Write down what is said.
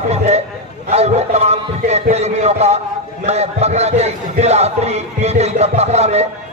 से आए हुए तमाम क्रिकेट प्रेमियों का मैं बखरा के जिला स्तरीय T10 बखरा में।